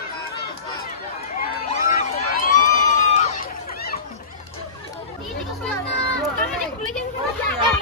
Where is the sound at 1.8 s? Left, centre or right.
Left.